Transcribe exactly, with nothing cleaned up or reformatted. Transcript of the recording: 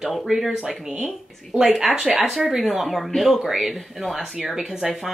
Adult readers like me. Like, actually, I started reading a lot more middle grade in the last year because I find